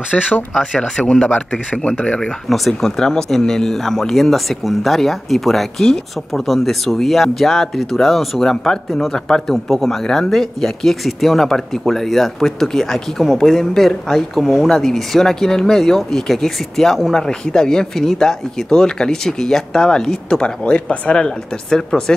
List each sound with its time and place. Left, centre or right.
0.1 s speech: centre
2.5 s speech: centre